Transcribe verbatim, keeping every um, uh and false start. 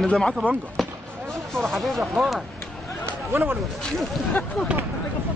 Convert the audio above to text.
ده معاه طبنجه. دكتور حبيبي أخبارك؟ ولا ولا ولا.